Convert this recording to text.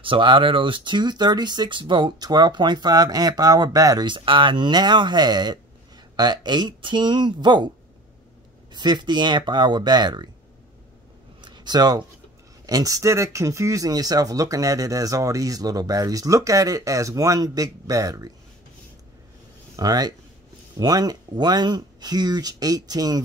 So out of those two 36 volt 12.5 amp hour batteries, I now had a 18 volt 50 amp hour battery. So instead of confusing yourself looking at it as all these little batteries, look at it as one big battery. All right, one huge 18